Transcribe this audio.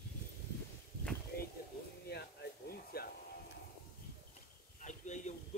এই যে ধনিয়া, ধইসা আজকে এই।